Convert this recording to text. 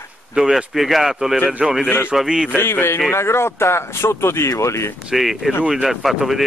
Dove ha spiegato le ragioni della sua vita. Vive in una grotta sotto Tivoli. Sì, e lui l'ha fatto vedere.